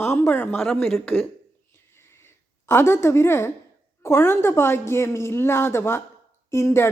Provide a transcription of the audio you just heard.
மாம்பழ மரம் இருக்குது. அதை தவிர குழந்த பாக்கியம் இல்லாதவா இந்த